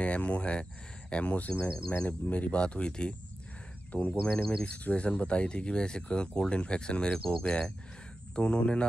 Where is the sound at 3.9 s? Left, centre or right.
Left.